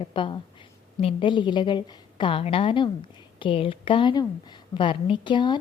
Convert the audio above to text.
നിന്റെ ലീലകൾ കാണാനും കേൾക്കാനും വർണ്ണിക്കാനും.